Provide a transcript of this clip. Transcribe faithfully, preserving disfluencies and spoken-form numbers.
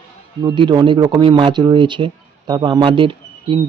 নদীর অনেক রকমই মাছ রয়েছে। তারপর আমাদের তিন।